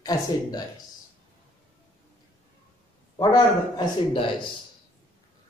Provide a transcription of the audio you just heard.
Acid dyes. What are the acid dyes?